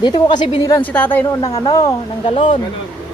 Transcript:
Dito ko kasi binilan si tatay noon ng ano, ng galon.